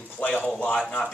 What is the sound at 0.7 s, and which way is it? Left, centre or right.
Speech, centre.